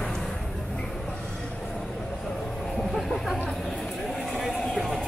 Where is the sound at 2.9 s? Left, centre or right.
Centre.